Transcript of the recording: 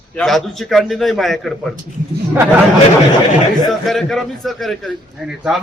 जादूची कांडी नाही माझ्याकडे पण. तुम्ही सहकार्य करा, मी सहकार्य करेन.